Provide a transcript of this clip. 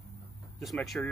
Just make sure